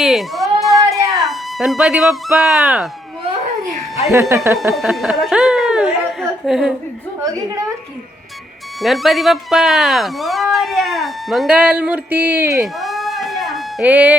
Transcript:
Ganpati Bappa. Ganpati Bappa. Mangal Murti. A.